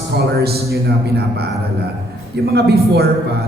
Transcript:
Scholars nyo na pinapaaral ah. Yung mga before pa,